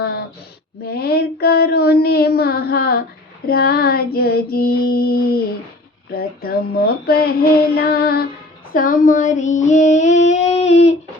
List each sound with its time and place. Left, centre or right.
0.9 s a sound: left
3.4 s child singing: left
6.1 s speech: left
7.7 s child singing: left
8.7 s female singing: left